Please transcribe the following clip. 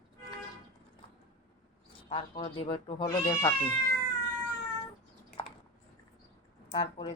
তারপরে দেবো একটু হলুদের ফাঁকি। তারপরে।